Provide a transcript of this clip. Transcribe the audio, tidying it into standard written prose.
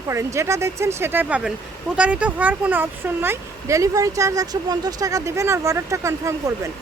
করেন, যেটা দেখছেন সেটাই পাবেন, প্রতারিত হওয়ার কোনো অপশন নাই। ডেলিভারি চার্জ 150 টাকা দিবেন আর অর্ডারটা কনফার্ম করবেন।